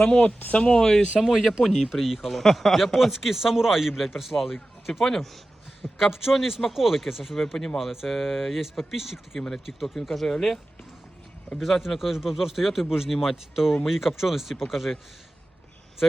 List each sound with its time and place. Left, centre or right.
0.5 s speech: left
1.2 s speech: centre
2.2 s speech: centre
6.0 s speech: centre
11.6 s speech: centre